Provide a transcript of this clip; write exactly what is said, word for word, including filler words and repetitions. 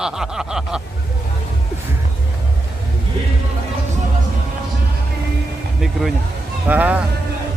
Ini krunya. Pak.